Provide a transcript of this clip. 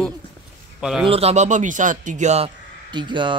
Menurut Ababa bisa tiga.